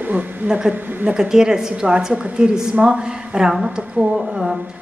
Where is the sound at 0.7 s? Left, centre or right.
Right.